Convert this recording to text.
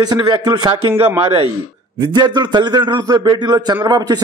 చేసిన వ్యాఖ్యలు షాకింగ్ గా మారాయి. విద్యార్థుల తల్లిదండ్రులతో భేటీలో చంద్రబాబు చేసిన